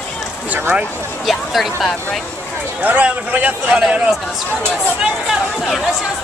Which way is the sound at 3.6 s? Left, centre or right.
Centre.